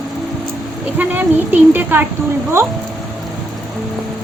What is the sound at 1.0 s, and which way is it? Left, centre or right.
Speech, right.